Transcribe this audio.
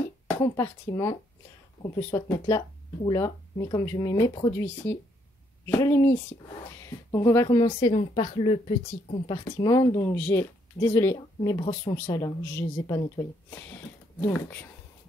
Compartiment qu'on peut soit mettre là ou là, mais comme je mets mes produits ici, je l'ai mis ici. Donc on va commencer donc par le petit compartiment. Donc j'ai, désolé, mes brosses sont sales, hein, je les ai pas nettoyées. Donc